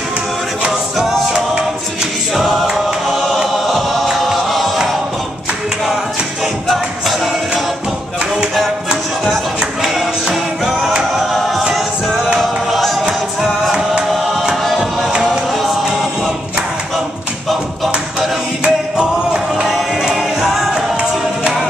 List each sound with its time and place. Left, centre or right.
0.9 s music: centre
2.3 s choir: centre
2.6 s music: centre
6.4 s music: centre
10.3 s music: centre
11.3 s choir: centre
12.4 s music: centre
14.6 s music: centre
18.6 s music: centre
19.7 s music: centre
20.7 s music: centre